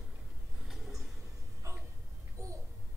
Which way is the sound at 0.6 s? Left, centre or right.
Centre.